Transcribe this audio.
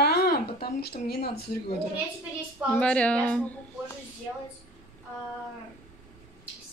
Потому что мне надо, смотри, У меня теперь есть палочка, Варя. Я смогу позже сделать.